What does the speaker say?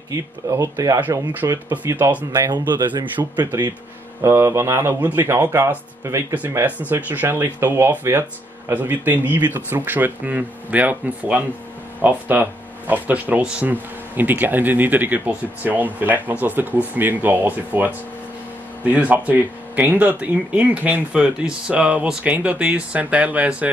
Gibt, hat der ja auch schon umgeschaltet bei 4900, also im Schubbetrieb. Wenn einer ordentlich angast, bewegt er sich meistens höchstwahrscheinlich da aufwärts, also wird der nie wieder zurückschalten während dem Fahren auf der Straße in die niedrige Position. Vielleicht, wenn es aus der Kurve irgendwo rausfährt. Das ist hauptsächlich geändert im Kennfeld ist, was geändert ist, sind teilweise.